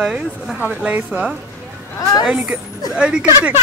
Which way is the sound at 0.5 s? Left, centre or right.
Centre.